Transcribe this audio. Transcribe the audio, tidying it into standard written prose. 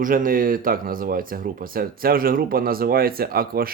Вже не так називається група. Ця вже група називається Aqua.